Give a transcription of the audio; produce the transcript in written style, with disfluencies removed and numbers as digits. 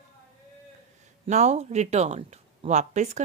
Now return, वापस।